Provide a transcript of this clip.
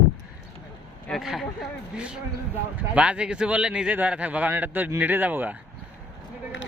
বাজে কিছু বললে নিজে ধরা থাকবো, কারণ এটা তো নেটে যাবো গা।